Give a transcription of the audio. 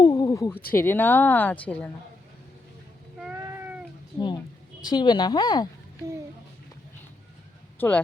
ছেড়ে না, ছেড়ে না। ছিড়বে না, হ্যাঁ, চলে।